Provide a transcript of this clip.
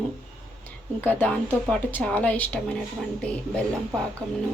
ఇంకా దాంతోపాటు చాలా ఇష్టమైనటువంటి బెల్లం పాకంను.